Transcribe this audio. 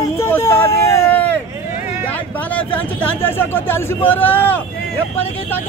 Balayya fans dance చేసే కొద్ది అలసిపోరు, ఎప్పటికీ.